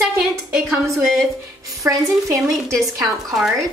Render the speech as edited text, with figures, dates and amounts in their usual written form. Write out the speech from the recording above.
Second, it comes with friends and family discount cards.